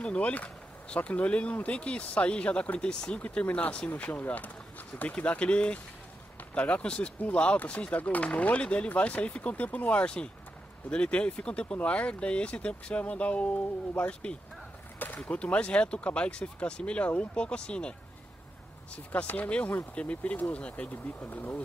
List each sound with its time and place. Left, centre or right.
0.0 s speech: left
2.8 s speech: centre
19.2 s speech: left
21.2 s speech: left